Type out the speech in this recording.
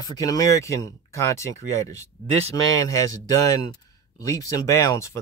African American content creators. This man has done leaps and bounds for